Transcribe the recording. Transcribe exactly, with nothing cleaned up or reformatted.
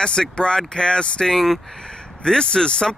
Classic Broadcasting. This is something.